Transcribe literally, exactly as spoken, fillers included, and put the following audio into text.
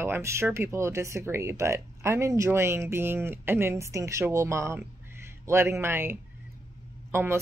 I'm sure people will disagree, but I'm enjoying being an instinctual mom, letting my almost